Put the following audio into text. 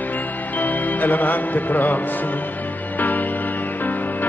E l'amante prossimo.